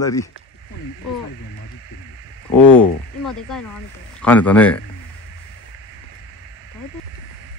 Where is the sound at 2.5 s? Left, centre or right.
Centre.